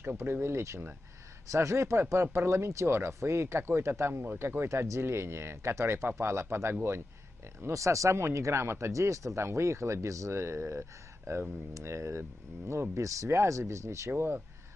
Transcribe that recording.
Преувеличено. Сожгли парламентеров и какое-то там, какое-то отделение, которое попало под огонь. Ну, само неграмотно действовало, там выехало без связи, без ничего.